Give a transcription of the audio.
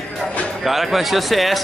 O cara conheceu o CS.